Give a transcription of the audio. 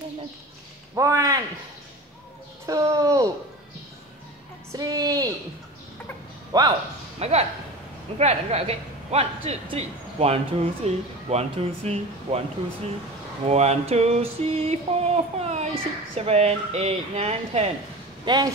1 2 3. Wow, my God. Congrats, congrats. Okay. 1 2 3 1 2 3 1 2 3 1 2 3 1 2 3 4 5 6 7 8 9 10. Thanks.